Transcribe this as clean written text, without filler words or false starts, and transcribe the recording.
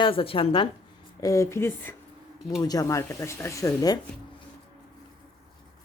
Beyaz açandan filiz bulacağım arkadaşlar. Şöyle.